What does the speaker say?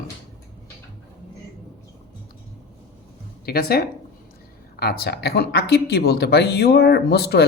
ঠিক আছে? আচ্ছা, এখন আকিব কি বলতে পারে? You are most.